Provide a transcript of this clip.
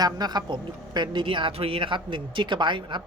นะครับผมเป็น DDR3 นะครับ1 GB นะครับ